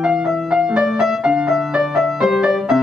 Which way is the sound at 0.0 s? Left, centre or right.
Centre.